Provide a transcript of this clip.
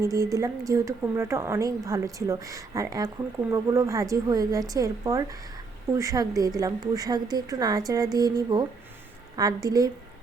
দিয়ে দিলাম, যেহেতু কুমড়োটা অনেক ভালো ছিল। আর এখন কুমড়োগুলো ভাজি হয়ে গেছে, এরপর পুঁই শাক দিয়ে দিলাম। পুঁই শাক দিয়ে একটু নাড়াচাড়া দিয়ে নিব, আর দিলেই।